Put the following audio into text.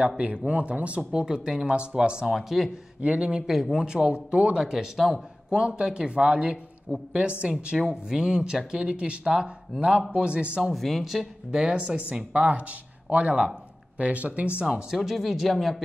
A pergunta, vamos supor que eu tenha uma situação aqui e ele me pergunte, o autor da questão, quanto equivale o percentil 20, aquele que está na posição 20 dessas 100 partes. Olha lá, presta atenção. Se eu dividir a minha